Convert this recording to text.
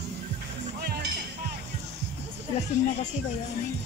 Lasing na kasi kaya ano.